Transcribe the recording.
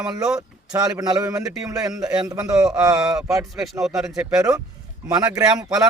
గ్రామంలో చాలా ఇప్పుడు 40 మంది టీంలో ఎంతమంది పార్టిసిపేషన్ అవుతున్నారని చెప్పారు. మన గ్రామ.